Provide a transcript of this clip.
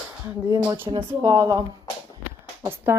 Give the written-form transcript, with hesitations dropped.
2 ночі не спала. Останнє.